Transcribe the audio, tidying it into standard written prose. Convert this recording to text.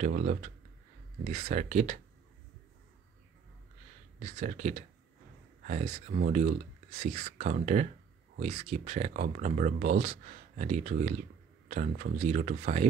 developed this circuit. This circuit has a module 6 counter which keep track of number of balls, and it will turn from 0 to 5.